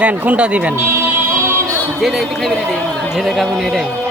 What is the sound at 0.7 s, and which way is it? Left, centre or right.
Music, right.